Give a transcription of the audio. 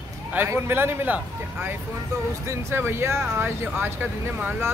IPhone मिला नहीं मिला? आईफोन तो उस दिन से भैया आज का दिन है, मान लो।